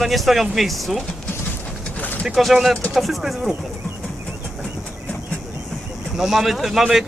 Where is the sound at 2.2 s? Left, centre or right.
Centre.